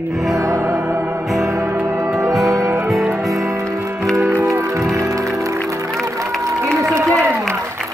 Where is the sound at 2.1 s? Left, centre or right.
Right.